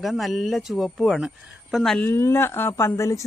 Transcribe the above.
നല്ല ചുവപ്പുമാണ്. അപ്പം നല്ല പന്തലിച്ച്.